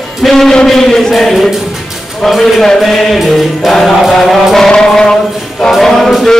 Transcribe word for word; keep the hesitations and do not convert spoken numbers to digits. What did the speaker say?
Mini, mini selik on mille meelik tänapäeva mood, ta on.